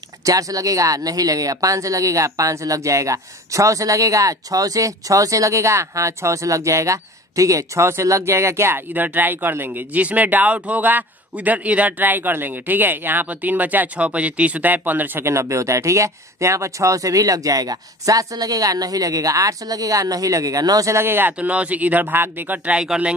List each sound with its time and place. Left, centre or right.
0.2 s speech: right
15.2 s speech: right
20.9 s speech: right
21.4 s speech: centre
22.8 s speech: centre